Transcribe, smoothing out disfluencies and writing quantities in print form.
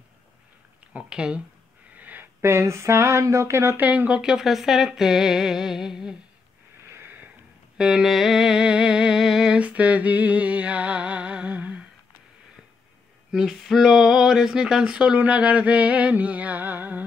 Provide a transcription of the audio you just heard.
Ok. Pensando que no tengo que ofrecerte en este día, ni flores ni tan solo una gardenia.